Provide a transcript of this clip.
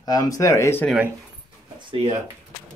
So there it is anyway. That's the